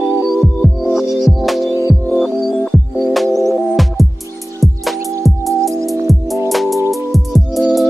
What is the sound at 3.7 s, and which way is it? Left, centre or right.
Music, centre.